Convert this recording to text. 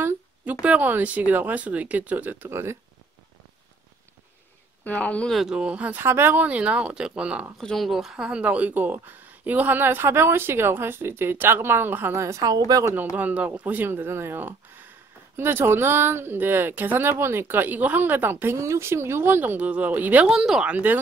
600원씩이라고 할 수도 있겠죠, 어쨌든 간에. 그냥 아무래도 한 400원이나 어쨌거나 그 정도 한다고 이거 하나에 400원씩이라고 할 수 있지. 자그마한 거 하나에 400, 500원 정도 한다고 보시면 되잖아요. 근데 저는 이제 계산해보니까 이거 한 개당 166원 정도더라고. 200원도 안 되는.